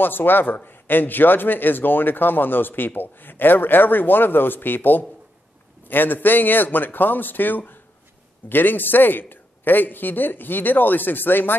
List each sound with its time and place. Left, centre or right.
0.0 s a man's voice: left